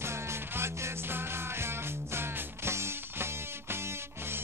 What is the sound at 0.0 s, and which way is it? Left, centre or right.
Music, right.